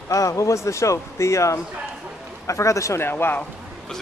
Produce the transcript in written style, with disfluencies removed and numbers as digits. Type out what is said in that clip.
What was the show? I forgot the show now. Wow.